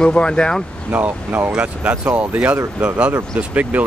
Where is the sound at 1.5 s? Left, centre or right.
Right.